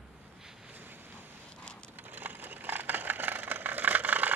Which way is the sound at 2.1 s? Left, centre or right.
Right.